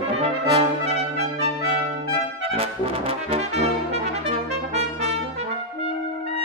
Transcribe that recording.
(no speech)